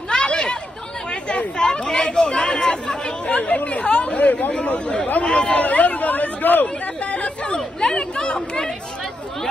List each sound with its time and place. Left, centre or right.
0.1 s chatter: left
1.6 s speech: centre
3.3 s speech: left
4.5 s speech: left
5.6 s speech: left
7.1 s speech: left